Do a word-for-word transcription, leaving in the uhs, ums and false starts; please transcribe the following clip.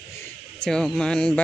જો મન.